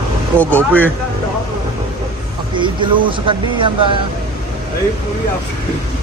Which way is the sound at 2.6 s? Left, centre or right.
Centre.